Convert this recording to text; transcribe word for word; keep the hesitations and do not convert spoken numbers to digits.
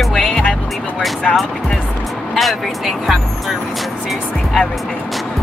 Way, I believe it works out because everything happens for a reason. Seriously, everything.